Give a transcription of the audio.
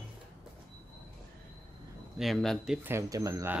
Em lên tiếp theo cho mình là.